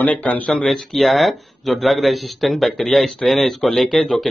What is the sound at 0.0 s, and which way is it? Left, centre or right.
Speech, left.